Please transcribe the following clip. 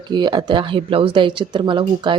की आता हे ब्लाऊज द्यायचे तर मला हुक.